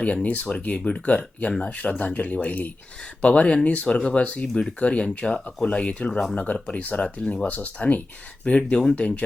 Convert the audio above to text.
यांनी स्वर्गीय बिडकर यांना श्रद्धांजली वाहिली. पवार यांनी स्वर्गवासी बिडकर यांच्या अकोला येथील रामनगर परिसरातील निवासस्थानी भेट देऊन त्यांच्या.